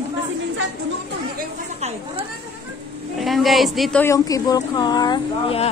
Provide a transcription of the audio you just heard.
Kasi minsan puno to, hindi kayo kasakay. Ayan guys, dito yung cable car. Ayan.